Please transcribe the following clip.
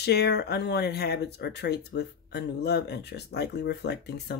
Share unwanted habits or traits with a new love interest, likely reflecting some